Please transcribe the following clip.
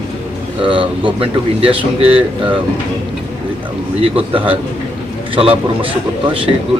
Government of ইন্ডিয়ার সঙ্গে ইয়ে করতে হয়, সলা পরামর্শ করতে হয়, সেইগুলো।